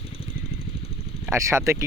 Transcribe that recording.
আর সাথে কি।